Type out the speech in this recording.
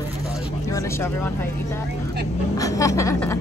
You want to show everyone how you eat that?